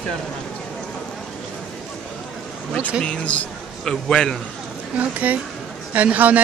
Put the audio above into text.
Which means a well. Okay. And how nice.